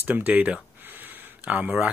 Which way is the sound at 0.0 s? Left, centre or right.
Right.